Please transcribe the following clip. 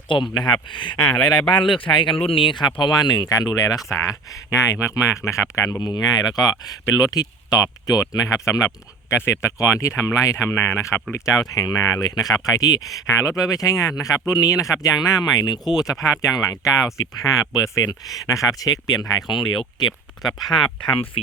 กลมนะครับหลาย ๆ บ้านเลือกใช้กันรุ่นนี้ครับเพราะว่า 1 การดูแลรักษาง่ายมากๆนะครับ การบำรุงง่ายแล้วก็เป็นรถที่ตอบโจทย์นะครับสำหรับเกษตรกรที่ทำไร่ทำนานะครับหรือเจ้าแห่งนาเลยนะครับ ใครที่หารถไว้ไปใช้งานนะครับ รุ่นนี้นะครับยางหน้าใหม่1คู่สภาพยางหลัง 95%นะครับเช็คเปลี่ยนถ่ายของเหลวเก็บสภาพทำสี